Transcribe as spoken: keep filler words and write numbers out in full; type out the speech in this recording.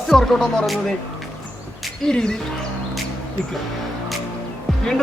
First workout എന്ന് പറയുന്നത് ഈ രീതി നിൽക്കുക. വീണ്ടും.